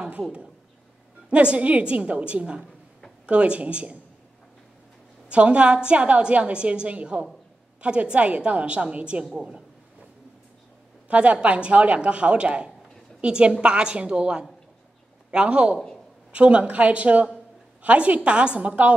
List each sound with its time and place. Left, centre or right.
1.3 s a woman's voice: right
5.3 s a woman's voice: right
11.1 s a woman's voice: right